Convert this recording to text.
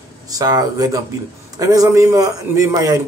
Sa rèd anpil. Ebyen zanmi m, men maryaj.